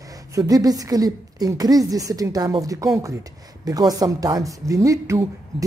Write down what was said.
So they basically increase the setting time of the concrete, because sometimes we need to